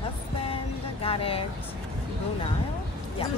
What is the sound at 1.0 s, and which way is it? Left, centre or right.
Speech, centre.